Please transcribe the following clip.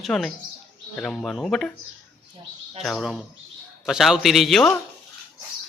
છો ને રમવાનું હો બેટા, જાઓ રમો, પછી આવતી રહીજે હો.